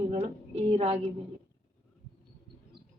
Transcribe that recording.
ಈ ರಾಗಿ ಬೇಳೆ.